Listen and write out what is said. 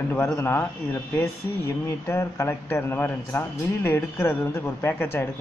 ரெண்டு வருதுன்னா இதில் base, emitter, collector இந்த மாதிரி இருந்துச்சுன்னா வெளியில் எடுக்கிறது வந்து ஒரு பேக்கேஜாக எடுக்கும்.